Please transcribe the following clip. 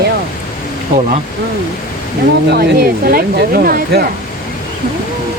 Ồ lắm. Ừ. Nhưng mà khỏi thì tôi lấy cổ nó.